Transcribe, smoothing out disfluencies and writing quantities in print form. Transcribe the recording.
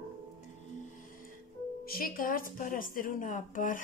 Šī kārts parasti runā par